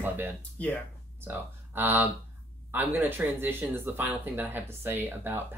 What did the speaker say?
Club in. Yeah. So, I'm going to transition. This is the final thing that I have to say about